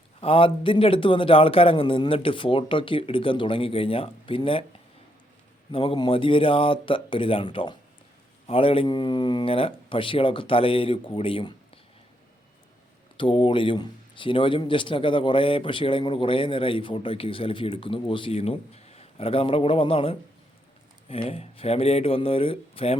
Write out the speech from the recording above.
അതിന്റെ അടുത്ത് വന്നിട്ട് ആൾക്കാരങ്ങ് നിന്നിട്ട് ഫോട്ടോയ്ക്ക് എടുക്കാൻ തുടങ്ങിക്കഴിഞ്ഞാൽ പിന്നെ നമുക്ക് മതി വരാത്ത ഒരിതാണ് കേട്ടോ. ആളുകളിങ്ങനെ പക്ഷികളൊക്കെ തലയിൽ കൂടെയും തോളിലും, ഷിനോജും ജസ്റ്റിനൊക്കെ അതാ കുറേ പക്ഷികളെയും കൊണ്ട് കുറേ നേരമായി ഫോട്ടോയ്ക്ക് സെൽഫി എടുക്കുന്നു, പോസ്റ്റ് ചെയ്യുന്നു. അവരൊക്കെ നമ്മുടെ കൂടെ വന്നാണ്. ഫാമിലിയായിട്ട് വന്നവർ.